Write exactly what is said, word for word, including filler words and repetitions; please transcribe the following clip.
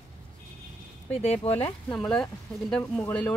അപ്പോൾ ഇതേപോലെ നമ്മൾ ഇതിന്റെ മുകളിലോട്ട്.